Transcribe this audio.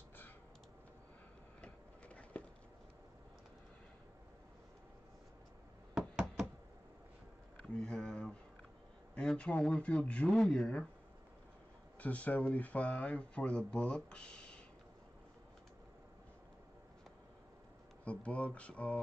We have Antoine Winfield Jr. to 75 for the Bucks. The Bucks.